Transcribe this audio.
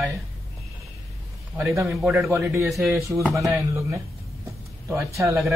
है और एकदम इम्पोर्टेड क्वालिटी जैसे शूज़ बनाए इन लोग ने, तो अच्छा लग रहा है।